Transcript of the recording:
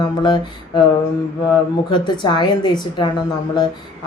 നമ്മൾ മുഖത്ത് ചായം തേച്ചിട്ടാണോ നമ്മൾ?